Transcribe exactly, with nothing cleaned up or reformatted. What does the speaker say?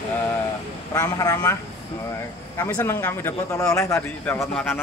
Eh, ramah-ramah. Eh, kami senang, kami dapat oleh-oleh tadi, dapat makanan.